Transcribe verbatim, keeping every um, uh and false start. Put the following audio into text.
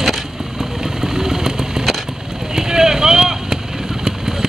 にじゅうご。